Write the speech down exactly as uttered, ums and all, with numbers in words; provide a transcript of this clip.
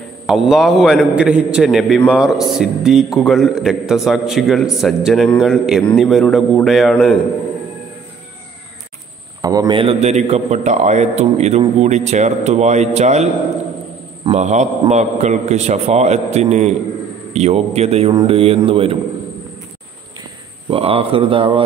അള്ളാഹു അനുഗ്രഹിച്ച നബിമാർ, സിദ്ദീഖുകൾ, രക്തസാക്ഷികൾ, സജ്ജനങ്ങൾ എന്നിവരുടെ കൂടെയാണ്. അവ മേലുദ്ധരിക്കപ്പെട്ട ആയത്തും ഇതും കൂടി ചേർത്ത് വായിച്ചാൽ മഹാത്മാക്കൾക്ക് ശഫാഅത്തിന് യോഗ്യതയുണ്ട് എന്ന് വരും. വആഖിറു ദഅവാ.